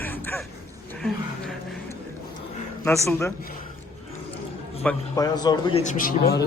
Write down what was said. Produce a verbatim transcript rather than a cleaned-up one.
Nasıldı? Bak bayağı zorlu geçmiş gibi.